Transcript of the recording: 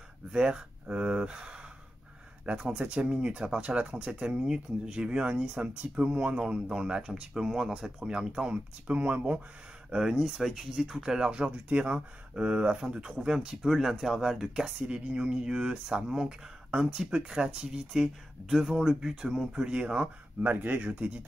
Vers la 37e minute. À partir de la 37e minute, j'ai vu un Nice un petit peu moins dans le match, un petit peu moins dans cette première mi-temps, un petit peu moins bon. Nice va utiliser toute la largeur du terrain afin de trouver un petit peu l'intervalle, de casser les lignes au milieu. Ça manque un petit peu de créativité devant le but montpelliérain, malgré, je t'ai dit.